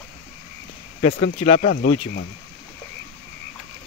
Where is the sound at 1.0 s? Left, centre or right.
Left.